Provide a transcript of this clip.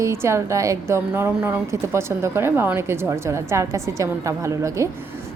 এই চালটা একদম নরম নরম খেতে পছন্দ করে বা অনেকে ঝরঝরা, যার কাছে যেমনটা ভালো লাগে।